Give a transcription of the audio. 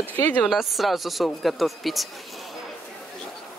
Федя у нас сразу сок готов пить.